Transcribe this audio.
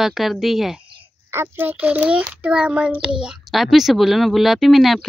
कर दी है। आपके लिए दुआ मांग ली है। आप ही से बोलो ना, बोलो आप ही मैंने आपके।